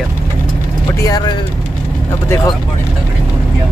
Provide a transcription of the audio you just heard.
But यार अब देखो। बड़ी तगड़ी।